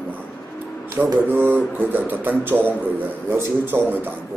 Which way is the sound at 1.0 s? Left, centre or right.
Centre.